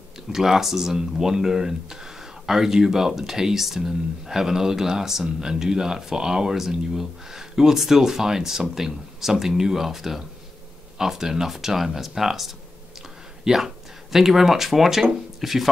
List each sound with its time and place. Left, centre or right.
0.3 s speech: centre
13.4 s a sound: centre
14.1 s speech: centre